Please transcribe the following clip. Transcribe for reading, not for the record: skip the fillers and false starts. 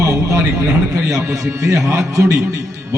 ઉતારી ગ્રહણ કર્યા પછી બે હાથ જોડી.